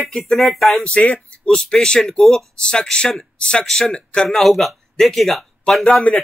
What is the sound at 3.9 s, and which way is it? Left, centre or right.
Speech, centre.